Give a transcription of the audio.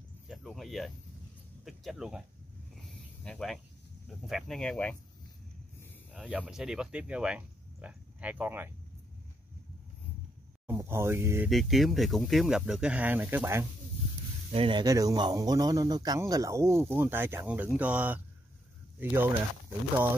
Chết luôn cái gì, tức chết luôn rồi. Nè các bạn, được con phẹt nữa nghe các bạn. Đó, giờ mình sẽ đi bắt tiếp nha các bạn. Đó, hai con này. Một hồi đi kiếm thì cũng kiếm gặp được cái hang này các bạn. Đây nè, cái đường mòn của nó cắn cái lỗ của người ta chặn đừng cho đi vô nè, đừng cho.